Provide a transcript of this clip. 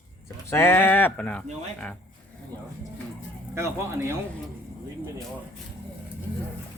แซ่บๆนะ เหนียวไหม อ่ะ เหนียว แต่กระเพาะเหนียว ลิ้นไม่เหนียวอะ